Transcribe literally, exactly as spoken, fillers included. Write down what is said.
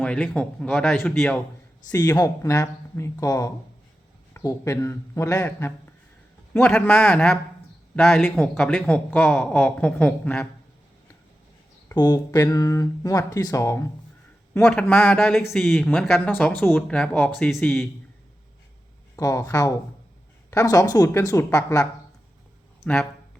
วยเลข หก ก็ได้ชุดเดียว สี่ หก นะครับ นี่ก็ ถูกเป็นงวดแรกนะครับ งวดถัดมานะครับ ได้เลข หก กับเลข หก ก็ออก หก หก นะครับ ถูกเป็นงวดที่ สอง งวดถัดมาได้เลข สี่ เหมือนกันทั้ง สอง สูตรนะครับ ออก สี่ สี่ ก็เข้า ทั้ง สอง สูตรเป็นสูตรปักหลัก นะครับ